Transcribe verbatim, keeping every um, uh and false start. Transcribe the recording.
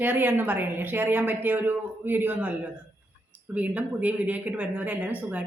Share ചെയ്യാനൊന്നും പറയണില്ലേ, share ചെയ്യാൻ പറ്റിയ ഒരു വീഡിയോ ഒന്നുമല്ലോ അത്. വീണ്ടും പുതിയ വീഡിയോ ഒക്കെ ആയിട്ട് വരുന്നവരെല്ലാവരും സുഖമായിട്ട്.